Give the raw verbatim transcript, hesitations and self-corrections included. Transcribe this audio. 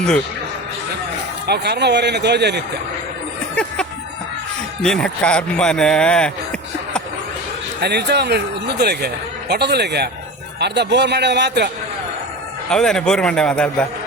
ಒಂದು. ಅವು ಕರ್ಮ ವರೇನ ತೋಜನಿತ್ತೆ. ನಿನ್ನ ಕರ್ಮನೇ. ನಾನು ಇನ್ಸ್ಟಾಗ್ರಾಮ್ ಒಂದು ತುಲೆಗೆ ಫೋಟೋ ತುಲೆಗೆ ಅರ್ಧ ಬೋರ್ ಮಾಡೋದು ಮಾತ್ರ. ಹೌದಾನೆ, ಬೋರ್ ಮಂಡೆ ಮಾತಾಡ್ದ.